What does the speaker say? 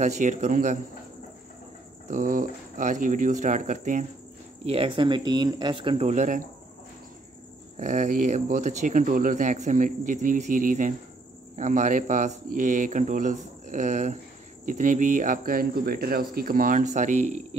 साथ शेयर करूंगा। तो आज की वीडियो स्टार्ट करते हैं। ये XM18S controller है। ये बहुत अच्छे कंट्रोलर्स हैं। XM जितनी भी सीरीज़ हैं हमारे पास, ये कंट्रोलर्स जितने भी आपका इंक्यूबेटर है उसकी कमांड सारी।